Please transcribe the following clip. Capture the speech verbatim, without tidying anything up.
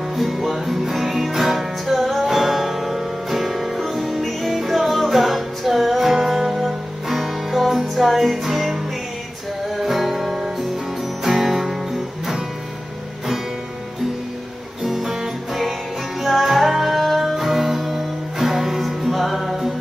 วันนี้รักเธอ พรุ่งนี้ก็รักเธอ เพราะใจที่มีเธอ ไม่มีอีกแล้ว ใครจะมา